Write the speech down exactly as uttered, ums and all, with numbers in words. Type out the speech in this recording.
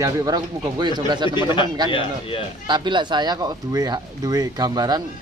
Apik ora, muga-muga ya iso teman-teman kan ngono. Iya, iya. Tapi lek saya kok duwe duwe gambaran.